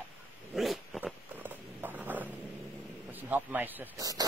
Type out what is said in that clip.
With some help from my assistant.